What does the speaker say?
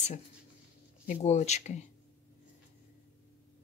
Иголочкой.